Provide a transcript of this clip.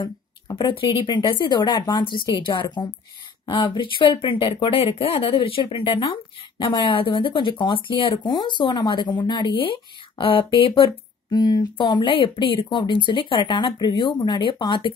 அப்புறம் 3D printers இதோட advanced ஸ்டேஜாக இருக்கும். விர்ச்சுவல் பிரிண்டர் கூட இருக்குது. அதாவது விர்ச்சுவல் பிரிண்டர்னா நம்ம அது வந்து கொஞ்சம் காஸ்ட்லியாக இருக்கும். ஸோ நம்ம அதுக்கு முன்னாடியே பேப்பர் ஃபார்மில் எப்படி இருக்கும் அப்படின்னு சொல்லி கரெக்டான ப்ரிவ்யூ முன்னாடியே பார்த்து.